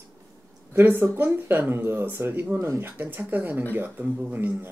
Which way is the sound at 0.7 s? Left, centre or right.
Right.